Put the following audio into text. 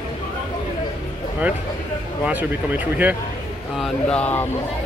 All right, Vance will be coming through here, and.